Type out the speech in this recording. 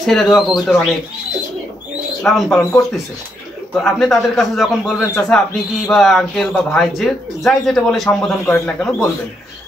ছেড়ে দেওয়া কবুতর অনেক লালন পালন করতেছে। তো আপনি তাদের কাছে যখন বলবেন চাচা আপনি কি বা আঙ্কেল বা ভাই, যে যাই যেটা বলে সম্বোধন করেন না কেন বলবেন।